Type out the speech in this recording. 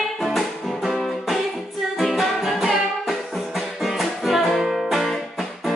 Leave it to the other girls to play.